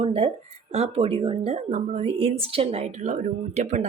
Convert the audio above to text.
ആ പൊടി കൊണ്ട് നമ്മളൊരു ഇൻസ്റ്റൻ്റ് ആയിട്ടുള്ള ഒരു ഊറ്റപ്പം.